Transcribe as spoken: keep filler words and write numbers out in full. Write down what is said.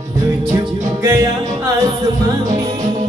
न झुक गया आसमां भी।